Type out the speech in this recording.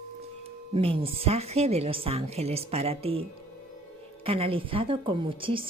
Mensaje de los ángeles para ti, canalizado con muchísimo.